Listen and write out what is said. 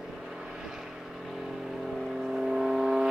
(no speech)